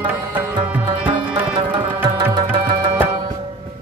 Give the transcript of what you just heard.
(no speech)